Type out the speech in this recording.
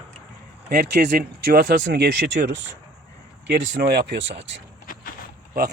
Merkezin cıvatasını gevşetiyoruz. Gerisini o yapıyor zaten. Bak.